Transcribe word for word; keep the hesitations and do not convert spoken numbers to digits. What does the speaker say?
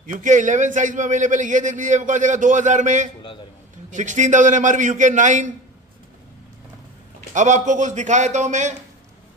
UK eleven size में available है। ये देख लीजिए, आपको आ जाएगा दो हजार में, sixteen thousand M R P, U K nine. अब आपको कुछ दिखा देता हूं मैं।